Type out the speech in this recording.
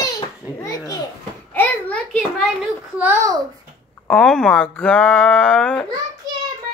Look at my new clothes. Oh my God. Look at my